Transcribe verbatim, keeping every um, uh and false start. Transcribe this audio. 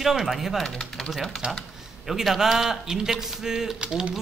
실험을 많이 해봐야 돼요. 잘 보세요. 자, 여기다가 index of.